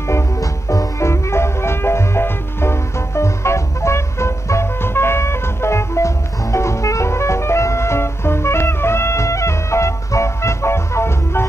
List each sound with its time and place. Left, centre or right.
0.1 s music: left